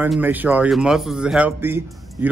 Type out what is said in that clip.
Make sure all your muscles are healthy.